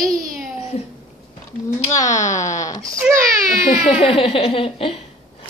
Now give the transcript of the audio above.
Mwah.